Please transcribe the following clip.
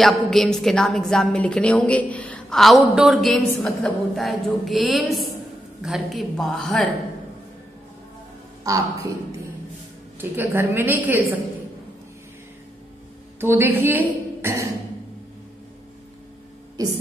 आपको गेम्स के नाम एग्जाम में लिखने होंगे। आउटडोर गेम्स मतलब होता है जो गेम्स घर के बाहर आप खेलते हैं, ठीक है, घर में नहीं खेल सकते। तो देखिए।